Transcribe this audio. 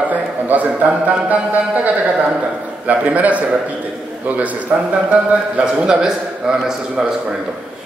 Cuando hacen tan, tan, tan, tan, taca, taca, tan, tan. La primera se repite dos veces, tan, tan, tan, tan. La segunda vez, nada más es una vez con el do.